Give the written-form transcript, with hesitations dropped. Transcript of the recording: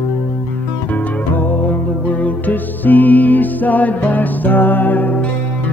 For all the world to see side by side.